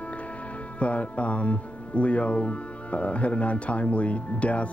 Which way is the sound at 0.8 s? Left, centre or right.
Left.